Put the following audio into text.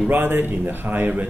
Rather in the higher.